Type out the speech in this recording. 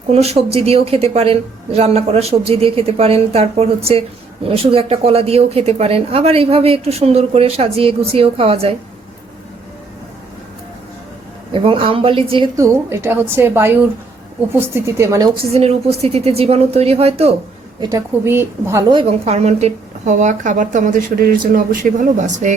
কোনো সবজি দিয়েও খেতে পারেন, রান্না করা সবজি দিয়ে খেতে পারেন, তারপর হচ্ছে শুধু একটা কলা দিয়েও খেতে পারেন। আবার এইভাবে একটু সুন্দর করে সাজিয়ে গুছিয়েও খাওয়া যায়। এবং আমবালি যেহেতু এটা হচ্ছে বায়ুর উপস্থিতিতে, মানে অক্সিজেনের উপস্থিতিতে জীবাণু তৈরি হয়, তো এটা খুবই ভালো এবং ফার্মেন্টেড হওয়া খাবার তো আমাদের শরীরের জন্য অবশ্যই ভালো। বাস হয়ে।